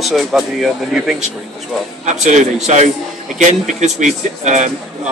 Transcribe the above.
Also about the new Bing screen as well. Absolutely. So again, because we've